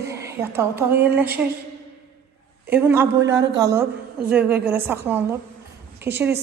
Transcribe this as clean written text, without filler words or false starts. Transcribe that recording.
Yataq otağı yerləşir. Evin aboyları qalıb, zövqə görə saxlanılıb. Keçirik.